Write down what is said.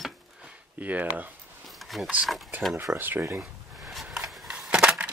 Yeah, it's kind of frustrating.